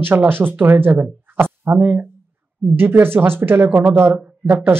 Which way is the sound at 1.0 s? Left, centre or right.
Right.